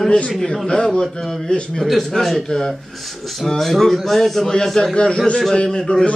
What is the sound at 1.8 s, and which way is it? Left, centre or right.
A man's voice, centre.